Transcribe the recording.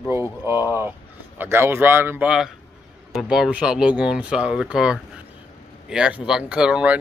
Bro, a guy was riding by, the barbershop logo on the side of the car. He asked me if I can cut on right.